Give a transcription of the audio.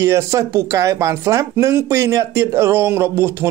សិស្សពូកែបានស្លាប់ និង2នាក់ទៀតរងរបួសធ្ងន់។